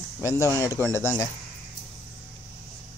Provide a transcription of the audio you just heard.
வெந்த உடனே எடுக்க வேண்டியதாங்க.